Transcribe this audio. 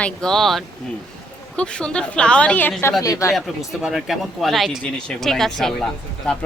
মাই god, খুব সুন্দর flowery একটা ফ্লেভার। আপনি বুঝতে পারবেন কেমন কোয়ালিটির জিনিস এগুলো ইনশাআল্লাহ। তারপর।